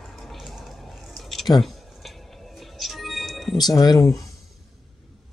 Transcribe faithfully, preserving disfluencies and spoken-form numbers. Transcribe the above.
Acá. Vamos a ver un...